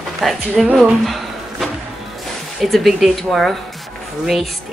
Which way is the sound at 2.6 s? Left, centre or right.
Centre.